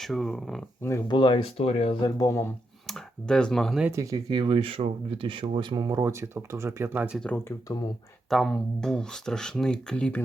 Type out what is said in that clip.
Що у них була історія з альбомом Death Magnetic, який вийшов у 2008 році, тобто вже 15 років тому. Там був страшний кліпінг.